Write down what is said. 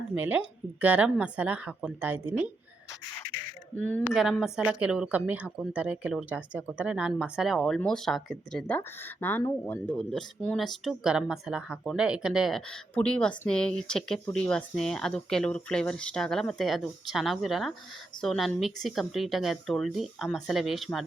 ಆದಮೇಲೆ ಗರಂ ಮಸಾಲ ಹಾಕ್ಕೊತಾ ಇದ್ದೀನಿ. ಗರಂ ಮಸಾಲ ಕೆಲವರು ಕಮ್ಮಿ ಹಾಕ್ಕೊತಾರೆ, ಕೆಲವರು ಜಾಸ್ತಿ ಹಾಕ್ಕೊತಾರೆ. ನಾನು ಮಸಾಲೆ ಆಲ್ಮೋಸ್ಟ್ ಹಾಕಿದ್ರಿಂದ ನಾನು ಒಂದು ಸ್ಪೂನಷ್ಟು ಗರಂ ಮಸಾಲ ಹಾಕ್ಕೊಂಡೆ. ಏಕೆಂದರೆ ಪುಡಿ ವಾಸನೆ, ಈ ಚಕ್ಕೆ ಪುಡಿ ವಾಸನೆ ಅದು ಕೆಲವ್ರಿಗೆ ಫ್ಲೇವರ್ ಇಷ್ಟ ಆಗೋಲ್ಲ, ಮತ್ತು ಅದು ಚೆನ್ನಾಗೂ ಇರೋಲ್ಲ. ಸೊ ನಾನು ಮಿಕ್ಸಿ ಕಂಪ್ಲೀಟಾಗಿ ಅದು ತೊಳ್ದು ಆ ಮಸಾಲೆ ವೇಸ್ಟ್ ಮಾಡಿ.